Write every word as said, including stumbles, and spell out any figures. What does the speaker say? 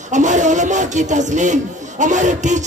हमारे उलमा की तस्लीम, हमारे टीचर।